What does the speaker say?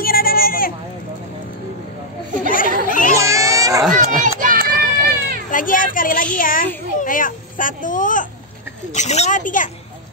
Ada lagi. Lagi ya, sekali lagi ya. Ayo, 1, 2, 3.